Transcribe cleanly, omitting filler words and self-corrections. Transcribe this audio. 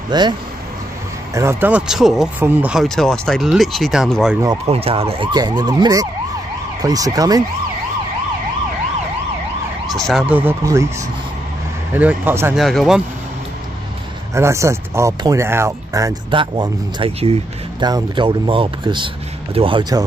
There. And I've done a tour from the hotel I stayed literally down the road, and I'll point out it again in a minute. Police are coming. It's the sound of the police. Anyway, Parque Santiago 1. And I said I'll point it out, and that one takes you down the Golden Mile because I do a hotel.